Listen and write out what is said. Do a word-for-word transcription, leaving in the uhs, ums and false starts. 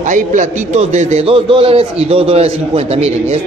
Hay platitos desde dos dólares y dos dólares cincuenta. Miren,